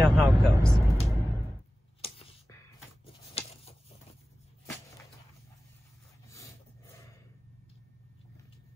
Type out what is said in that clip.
Know how it goes.